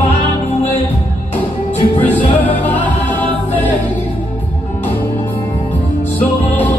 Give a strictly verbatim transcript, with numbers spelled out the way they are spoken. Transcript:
Find a way to preserve our faith. So.